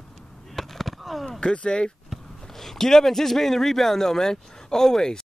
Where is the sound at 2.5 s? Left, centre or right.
Centre.